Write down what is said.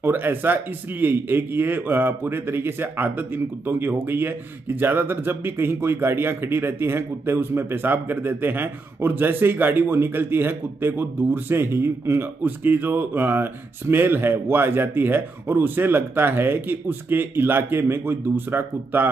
और ऐसा इसलिए ही एक ये पूरे तरीके से आदत इन कुत्तों की हो गई है कि ज़्यादातर जब भी कहीं कोई गाड़ियां खड़ी रहती हैं कुत्ते उसमें पेशाब कर देते हैं और जैसे ही गाड़ी वो निकलती है कुत्ते को दूर से ही उसकी जो स्मेल है वो आ जाती है और उसे लगता है कि उसके इलाके में कोई दूसरा कुत्ता।